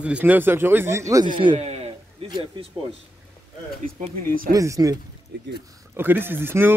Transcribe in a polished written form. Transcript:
The snail section. Where's the snail? This is a fish pond. It's pumping inside. Where's the snail? Again. Okay, this is the snail.